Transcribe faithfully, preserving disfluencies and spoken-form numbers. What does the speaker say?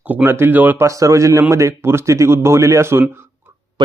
कोकणातील जवळपास सर्व जिल्ह्यांमध्ये पूरस्थिती उद्भवलेली असून.